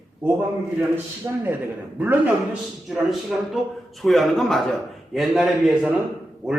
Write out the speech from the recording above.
5박 6일이라는 시간을 내야 되거든요. 물론 여기도 10주라는 시간을 또 소요하는 건 맞아요. 옛날에 비해서는.